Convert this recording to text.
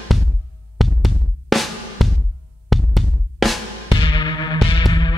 (no speech)